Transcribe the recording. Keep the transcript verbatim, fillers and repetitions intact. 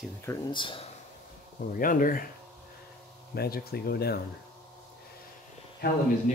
See the curtains over yonder magically go down. Hellam is.